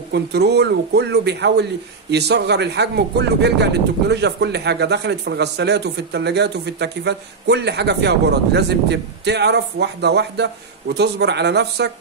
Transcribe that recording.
Control، وكله بيحاول يصغر الحجم، وكله بيلجأ للتكنولوجيا في كل حاجة. دخلت في الغسالات وفي الثلاجات وفي التكييفات، كل حاجة فيها board. لازم تعرف واحدة واحدة وتصبر على نفسك.